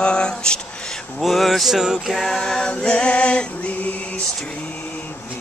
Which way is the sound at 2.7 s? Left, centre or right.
Left.